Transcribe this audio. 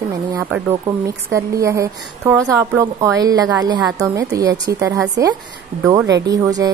मैंने यहाँ पर डो को मिक्स कर लिया है। थोड़ा सा आप लोग ऑयल लगा ले हाथों में तो ये अच्छी तरह से डो रेडी हो जाए।